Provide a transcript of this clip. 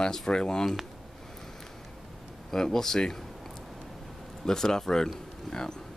Last very long, but we'll see. Lyfted Off-Road out.